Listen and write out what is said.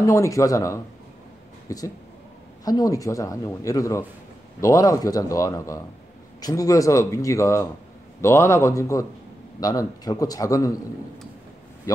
영혼이 귀하잖아. 그치? 한 영혼이 귀하잖아, 한 영혼. 예를 들어, 너 하나가 귀하잖아, 너 하나가. 중국에서 민기가 너 하나 건진 거 나는 결코 작은.